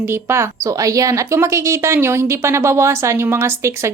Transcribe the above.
Hindi pa. So ayan, at kung makikita nyo, hindi pa nabawasan yung mga stick sa